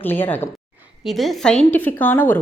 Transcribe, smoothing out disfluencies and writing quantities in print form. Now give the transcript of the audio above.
Clear ஆகும். இது சயின்டிஃபிக்கான ஒரு